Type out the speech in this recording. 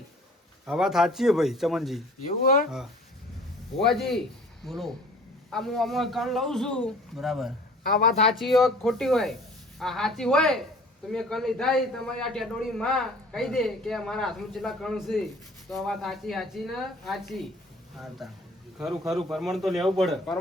હા, વાત સાચી છે ભાઈ ચમનજી. એવું હે? હા. ભુવાજી. બોલો. આ હું આમાં કણ લઉં છું. બરાબર. આ વાત સાચી હોય કે ખોટી હોય, આ સાચી હોય તો મેં કણ લીધા ઈ તમારી આ ટેટોડી માં કહી દે કે મારા હાથમાં કેટલા કણ છે, તો આ વાત સાચી સાચી ને સાચી. હા. ખરું ખરું, પરમણ તો લેવું પડે.